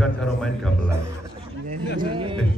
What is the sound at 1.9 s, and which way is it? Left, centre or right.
Speech, centre.